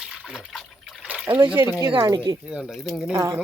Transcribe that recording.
ഒന്ന് ശരിക്ക് കാണിക്ക്. ഇതുണ്ട്, ഇതിങ്ങനെ.